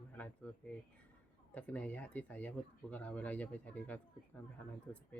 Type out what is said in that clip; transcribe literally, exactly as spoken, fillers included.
หารันตุ สพเพ ทักขิเณยยะ ทิสายะ ปุคคลา เวรายา ปชาติกา สุขิตา วิหารันตุ สพเพ